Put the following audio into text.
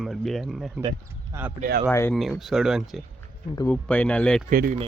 મારી બેન ને આપણે આ વાયરને એવું સડવાનું છે, કે પપ્પા એના લેટ ફેરવી.